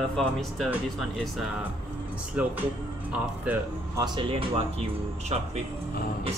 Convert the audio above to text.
For Mr. This one is a slow cook of the Australian Wagyu short rib.